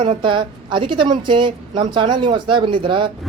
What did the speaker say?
ಅಂತ. ಅದಕ್ಕಿಂತ ಮುಂಚೆ ನಮ್ಮ ಚಾನಲ್ ನೀವು ಹೊಸದಾಗಿ ಬಂದಿದ್ರೆ.